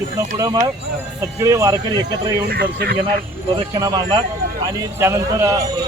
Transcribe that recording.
तिथनं पुढं मग सगळे वारकरी एकत्र येऊन दर्शन घेणार, प्रदक्षिणा मारणार आणि त्यानंतर.